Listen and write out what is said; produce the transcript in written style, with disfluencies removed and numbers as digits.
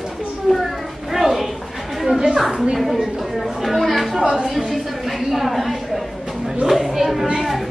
Really? Just sleeping.